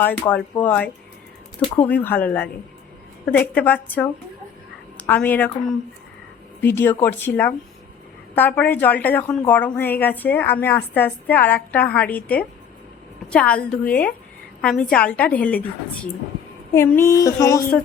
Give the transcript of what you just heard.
হয়, গল্প হয়, তো খুবই ভালো লাগে। তো দেখতে পাচ্ছ আমি এরকম ভিডিও করছিলাম। তারপরে জলটা যখন গরম হয়ে গেছে, আমি আস্তে আস্তে আর একটা হাঁড়িতে চাল ধুয়ে আমি চালটা ঢেলে দিচ্ছি। এমনি তো সমস্ত।